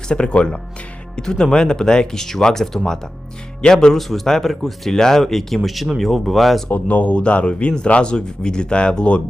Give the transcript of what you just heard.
Все прикольно. І тут на мене нападає якийсь чувак з автомата. Я беру свою снайперку, стріляю і якимось чином його вбиваю з одного удару. Він зразу відлітає в лобі.